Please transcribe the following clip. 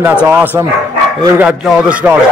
That's awesome. And we got, oh, this dog's